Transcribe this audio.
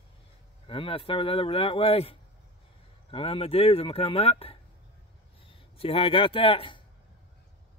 I'm gonna throw that over that way. All I'm gonna do is I'm gonna come up. See how I got that?